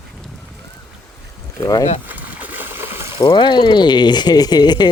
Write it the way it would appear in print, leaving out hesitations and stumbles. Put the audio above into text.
สวย โอ้ย